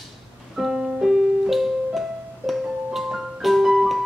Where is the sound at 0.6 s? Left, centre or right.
Centre.